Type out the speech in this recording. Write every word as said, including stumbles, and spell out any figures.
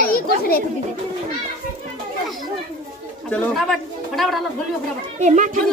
चलो। फटाफट फटाफट। ए माथा।